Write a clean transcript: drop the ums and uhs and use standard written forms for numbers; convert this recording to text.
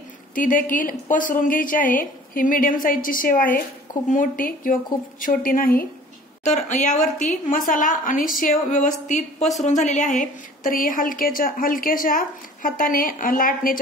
ती देखील पसरून घ्यायची आहे. ही मीडियम साईजची शेव आहे, खूप मोठी किंवा खूप छोटी नाही. तर यावरती मसाला आणि शेव व्यवस्थित पसरून झालेली आहे. तर ही हलक्याशा हाताने लाटण्याच्या.